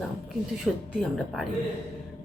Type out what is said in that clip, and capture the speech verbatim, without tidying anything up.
কিন্তু সত্যি আমরা পারিনি।